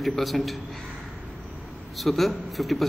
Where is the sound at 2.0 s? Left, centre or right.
Centre.